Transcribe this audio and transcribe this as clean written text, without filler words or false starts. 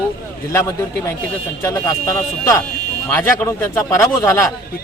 जिल्हा मध्यवर्ती बँकेचे संचालक असताना सुद्धा माझ्याकडून त्यांचा पराभव झाला. ही.